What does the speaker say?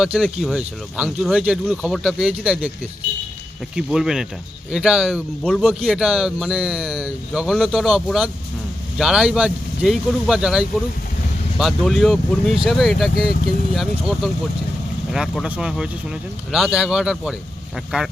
পারছি না কী হয়েছিল, ভাঙচুর হয়েছে এটুকুনি খবরটা পেয়েছি, তাই দেখতে এসেছি। তা কি বলবেন এটা? এটা বলবো কি, এটা মানে জঘন্যতর অপরাধ। যারাই বা যেই করুক বা যারাই করুক বা দলীয় কর্মী হিসেবে এটাকে কেউই আমি সমর্থন করছি না। রাত কটার সময় হয়েছে শুনেছেন? রাত 11টার পরে। আর কার?